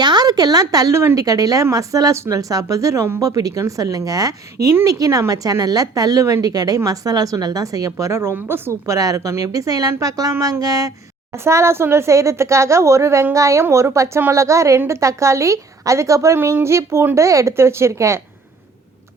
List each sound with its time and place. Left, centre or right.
0.0 s a woman's voice: right
3.2 s a woman's voice: right
8.9 s a woman's voice: right
11.4 s a woman's voice: right